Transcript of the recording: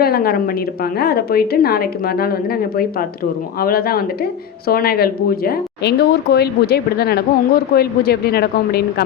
அலங்காரம் பண்ணியிருப்பாங்க. அதை போயிட்டு நாளைக்கு மறுநாள் வந்து நாங்கள் போய் பார்த்துட்டு வருவோம். அவ்வளோதான் வந்துட்டு சோனாகல் பூஜை. எங்கள் ஊர் கோயில் பூஜை இப்படி தான் நடக்கும். உங்கள் ஊர் கோயில் பூஜை எப்படி நடக்கும் அப்படின்னு.